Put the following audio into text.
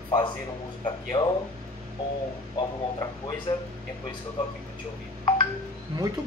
Fazer um usucapião ou alguma outra coisa. É por isso que eu estou aqui para te ouvir. Muito.